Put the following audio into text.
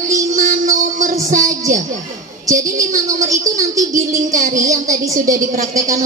5 nomor saja. Jadi 5 nomor itu nanti dilingkari yang tadi sudah dipraktekkan.